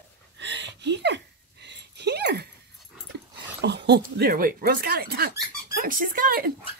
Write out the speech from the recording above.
Here. Here. Oh, there, wait. Rose got it. Tongue. Tongue, she's got it.